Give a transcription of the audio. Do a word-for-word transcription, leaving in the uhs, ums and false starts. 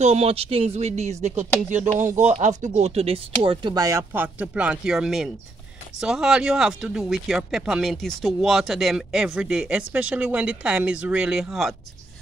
So much things with these little things. You don't go have to go to the store to buy a pot to plant your mint. So all you have to do with your peppermint is to water them every day, especially when the time is really hot.